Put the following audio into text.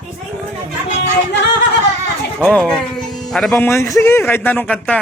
Oo. Ano bang mga, sige, kahit na anong kanta.